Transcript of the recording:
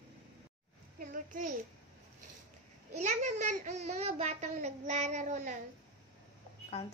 Number 3. Ilan naman ang mga batang naglalaro ng Count.